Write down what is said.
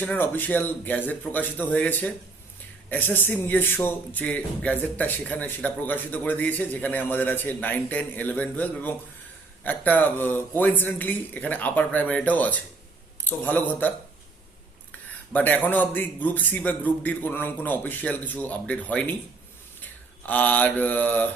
Official gadget প্রকাশিত হয়ে গেছে। এসএসসি নিজস্ব যে গ্যাজেটটা সেখানে সেটা প্রকাশিত করে দিয়েছে, যেখানে আমাদের আছে 9, 10, 11, 12 এবং একটা কোইন্সিডেন্টলি এখানে আপার প্রাইমারিটাও আছে। তো ভালো কথা। বাট এখনও অবধি গ্রুপ সি বা গ্রুপ ডির কোনো রকম কোনো অফিসিয়াল কিছু আপডেট হয়নি। আর